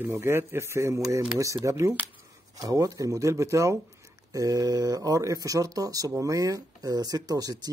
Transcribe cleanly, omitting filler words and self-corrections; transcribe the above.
الموجات FM و AM و SW اهوت. الموديل بتاعه RF-766.